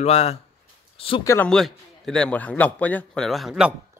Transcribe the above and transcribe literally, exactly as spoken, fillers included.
Loa Sub kép năm mươi thì đây là một hàng độc quá nhé, con này loa hàng độc.